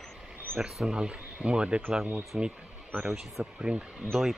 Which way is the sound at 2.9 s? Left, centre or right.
Right.